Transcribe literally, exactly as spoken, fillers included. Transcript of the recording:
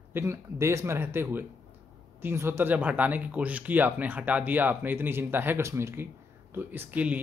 लेकिन देश में रहते हुए तीन सौ सत्तर जब हटाने की कोशिश की आपने, हटा दिया आपने, इतनी चिंता है कश्मीर की, तो इसके लिए।